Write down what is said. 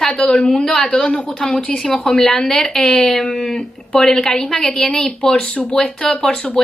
A todo el mundo, a todos nos gusta muchísimo Homelander por el carisma que tiene y por supuesto,